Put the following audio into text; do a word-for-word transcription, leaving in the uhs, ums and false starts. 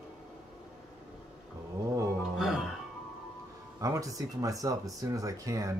Oh. I want to see for myself as soon as I can.